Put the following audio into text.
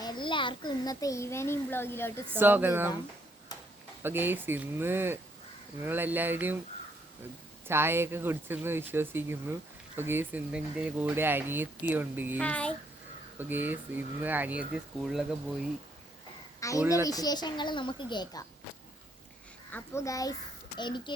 എല്ലാവർക്കും ഇന്നത്തെ ഈവനിങ് ബ്ലോഗിലോട്ട് സ്വാഗതം. അപ്പോൾ ഗേസ്, ഇന്ന് നിങ്ങളെല്ലാവരും ചായയൊക്കെ കുടിച്ചെന്ന് വിശ്വസിക്കുന്നു. അപ്പോൾ ഗേസ്, ഇന്നെന്റെ കൂടെ അനിയത്തിയുണ്ട് ഗേസ്. ഹായ്. അപ്പോൾ ഗേസ്, ഇന്ന് അനിയത്തി സ്കൂളിലൊക്കെ പോയി. അതിന്റെ വിശേഷങ്ങൾ നമുക്ക് കേൾക്കാം. അപ്പോൾ ഗൈസ്, എനിക്ക്